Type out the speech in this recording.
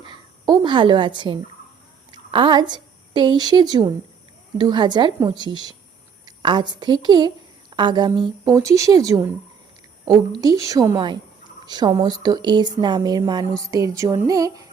ও ভালো আছেন। আজ 23শে জুন 2025। আজ থেকে আগামী 25শে জুন অবধি সময় সমস্ত এস নামের মানুষদের জন্যে।